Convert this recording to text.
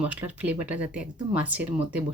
মশলার ফ্লেভারটা যাতে একদম মাছের মধ্যে।